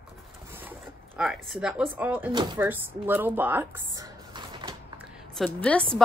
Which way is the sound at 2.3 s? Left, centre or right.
Centre.